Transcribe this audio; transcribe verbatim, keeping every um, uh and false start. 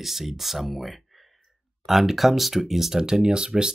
Said somewhere, and comes to instantaneous rest.